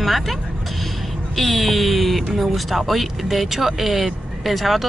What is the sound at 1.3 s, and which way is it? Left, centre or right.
Speech, centre.